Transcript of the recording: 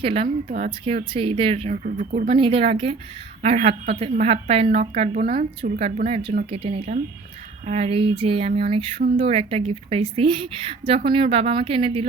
খেলাম। তো আজকে হচ্ছে ঈদের, কুরবানি ঈদের আগে আর হাত পায়ের নখ কাটবো না, চুল কাটবো না, এর জন্য কেটে নিলাম। আর এই যে আমি অনেক সুন্দর একটা গিফট পাইছি, যখনই ওর বাবা আমাকে এনে দিল।